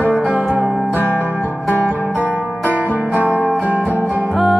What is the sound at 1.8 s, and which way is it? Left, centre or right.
Music, right.